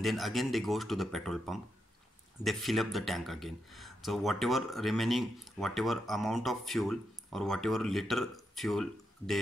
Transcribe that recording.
Then again they goes to the petrol pump, they fill up the tank again. So whatever remaining, whatever amount of fuel or whatever liter fuel they